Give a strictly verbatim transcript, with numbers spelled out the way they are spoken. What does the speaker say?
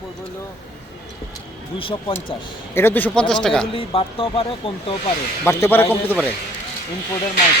পড়বে হলো দুইশো পঞ্চাশ। এটা দুশো পঞ্চাশ টাকা। এগুলি বাড়তেও পারে, কমতেও পারে। বাড়তে পারে, কমতে পারে। ইম্পোর্টের মাল।